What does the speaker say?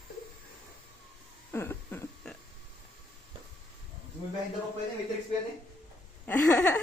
Gusto mo behind the back pa yan eh, may tricks pa yan eh.